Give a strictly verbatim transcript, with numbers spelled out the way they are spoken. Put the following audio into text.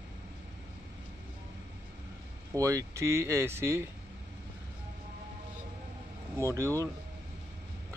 Y T A C module.